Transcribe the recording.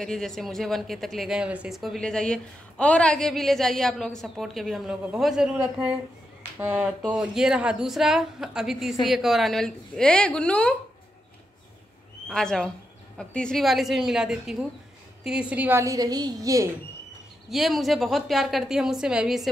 करिए, जैसे मुझे 1K तक ले गए हैं वैसे इसको भी ले जाइए और आगे भी ले जाइए। आप लोगों के सपोर्ट के भी हम लोगों को बहुत ज़रूरत है। तो ये रहा दूसरा, अभी तीसरी एक और आने वाली। ए गुन्नू आ जाओ, अब तीसरी वाली से भी मिला देती हूँ। तीसरी वाली रही ये मुझे बहुत प्यार करती है मुझसे, मैं भी इससे।